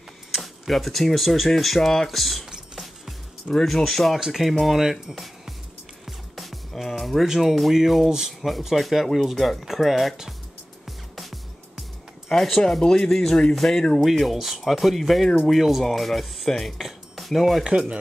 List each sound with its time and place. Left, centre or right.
0.3 s speech: centre
2.5 s music: centre
3.6 s speech: centre
5.1 s music: centre
7.2 s speech: centre
8.3 s speech: centre
10.9 s music: centre
12.3 s speech: centre
14.0 s speech: centre
17.6 s speech: centre